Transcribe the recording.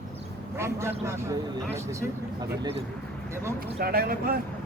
রমজান মাস আসছে এবং।